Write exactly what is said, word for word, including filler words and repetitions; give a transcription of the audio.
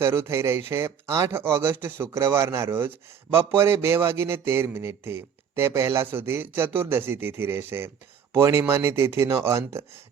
શરૂ થઈ રહી છે આઠ ઓગસ્ટ શુક્રવારના રોજ બપોરે બે વાગીને તેર મિનિટથી. તે પહેલાં સુધી ચતુર્દશી તિથિ રહેશે. પૂર્ણિમાની તિથિનો અંત.